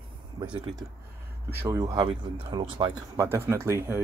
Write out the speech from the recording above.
Basically to show you how it looks like. But definitely